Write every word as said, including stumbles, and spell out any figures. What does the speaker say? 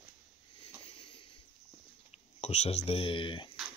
Cosas de...